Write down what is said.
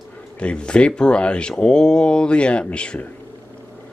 They vaporized all the atmosphere.